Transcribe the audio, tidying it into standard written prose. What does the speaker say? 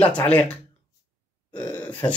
لا تعليق. في.